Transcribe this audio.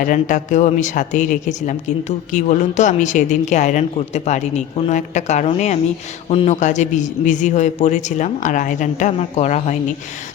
আয়রনটাকেও আমি সাথেই রেখেছিলাম, কিন্তু কি বলুন তো, আমি সেদিনকে আয়রন করতে পারিনি। কোনো একটা কারণে আমি অন্য কাজে বিজি হয়ে পড়েছিলাম আর আয়রনটা আমার করা হয়নি।